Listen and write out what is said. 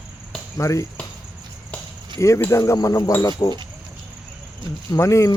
మరి ఏ విధంగా మనం వాళ్ళకు మనీ.